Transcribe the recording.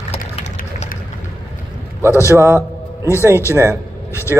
私は2001年7